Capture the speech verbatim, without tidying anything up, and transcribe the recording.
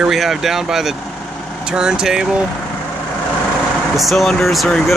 Here we have down by the turntable. The cylinders are in good